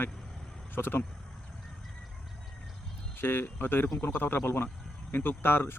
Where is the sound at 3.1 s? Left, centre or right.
Left.